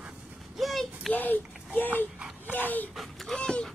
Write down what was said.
Yay, yay, yay, yay, yay.